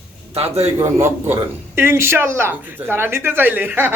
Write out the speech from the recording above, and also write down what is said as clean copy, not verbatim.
তাড়াতাড়ি করে নক করেন। ইনশাল্লাহ, তারা নিতে চাইলে।